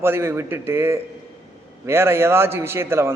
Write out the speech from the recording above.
பதிவை விட்டுட்டு வேறு ஏதாச்சும் விஷயத்தில்.